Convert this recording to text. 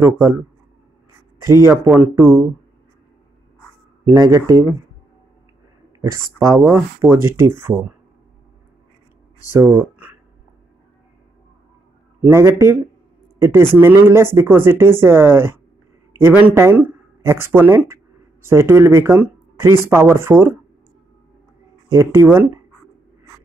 Reciprocal 3 upon 2 negative its power positive 4. So negative, it is meaningless because it is even time exponent, so it will become 3's power 4 81.